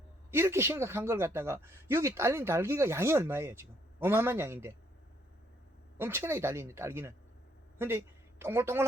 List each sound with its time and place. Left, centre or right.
0.3 s speech: centre
6.0 s speech: centre